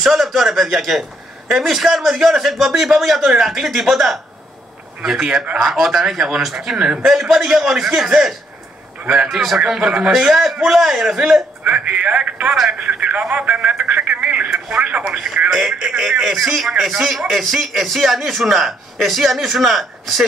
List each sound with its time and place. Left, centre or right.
0.0 s a man's voice: centre
5.2 s a man's voice: centre
10.1 s a man's voice: centre
11.6 s speech: right
15.1 s a man's voice: centre